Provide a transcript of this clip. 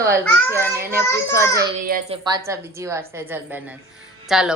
સવાલ પૂછ્યા અને એને પૂછવા જઈ રહ્યા છે પાછા બીજી વાર સેજલબેન જ. ચાલો.